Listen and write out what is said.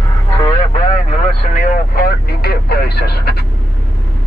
So yeah, Brian, you listen to the old fart and you get places.